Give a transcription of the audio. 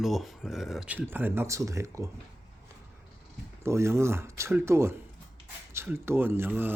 칠판에 낙서도 했고, 또 영화 철도원 영화.